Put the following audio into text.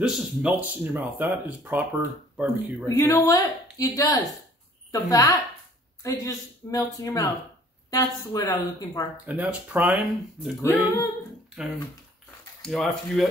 This just melts in your mouth. That is proper barbecue right there. You know what? It does. The fat, it just melts in your mouth. That's what I was looking for. And that's prime, the grade. Yum. And you know, after you